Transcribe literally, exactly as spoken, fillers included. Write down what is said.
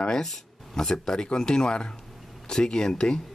Vez, aceptar y continuar. Siguiente.